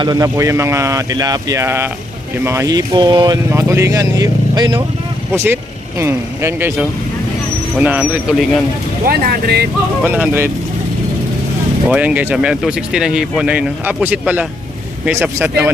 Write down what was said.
Lalo na po yung mga tilapia, yung mga hipon, mga tulingan. Ayun oh, pusit. Ayan guys oh. 100 tulingan. 100. 100. O ayan guys, oh, meron 260 na hipon na yun. Oh. Ah, pusit pala. May sapsat na.